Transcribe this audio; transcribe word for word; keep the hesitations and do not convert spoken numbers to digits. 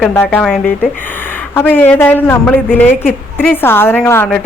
ഉണ്ടാക്കാൻ വേണ്ടിയിട്ട്. അപ്പോൾ ഏതായാലും നമ്മൾ ഇതിലേക്ക് ഇത്രയും സാധനങ്ങളാണ് കേട്ടോ.